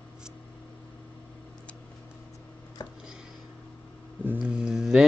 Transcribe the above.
Then